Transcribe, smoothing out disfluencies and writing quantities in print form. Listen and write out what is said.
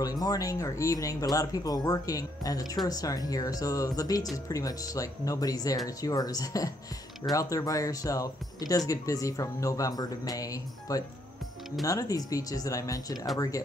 Early morning or evening, but a lot of people are working and the tourists aren't here, so the beach is pretty much like nobody's there. It's yours. You're out there by yourself. It does get busy from November to May, but none of these beaches that I mentioned ever get